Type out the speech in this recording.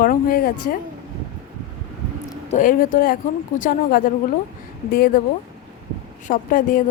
গরম হয়ে গেছে। তো এর ভেতরে এখন কুচানো গাজরগুলো দিয়ে দেবো, সবটা দিয়ে দেবো।